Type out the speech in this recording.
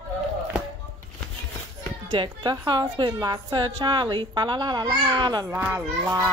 Deck the halls with lots of jolly. Fa la la la la la la la.